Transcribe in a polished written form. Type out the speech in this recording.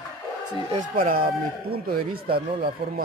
Sí, es para mi punto de vista, ¿no? La forma.